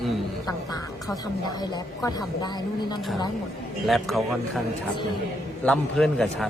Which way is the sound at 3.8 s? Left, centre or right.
Centre.